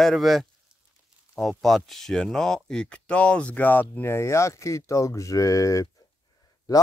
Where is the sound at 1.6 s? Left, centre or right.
Centre.